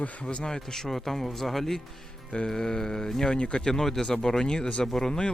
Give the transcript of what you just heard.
Ви знаєте, що там взагалі неонікотиноїди заборонили.